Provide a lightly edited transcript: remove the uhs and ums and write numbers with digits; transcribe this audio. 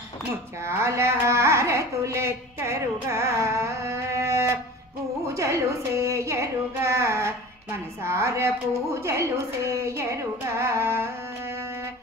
ముత్యాల హారతులెత్తరుగా, పూజలు సేయరుగా, మనసార పూజలు సేయరుగా.